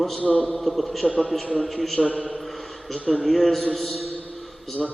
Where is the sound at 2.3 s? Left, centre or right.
Centre.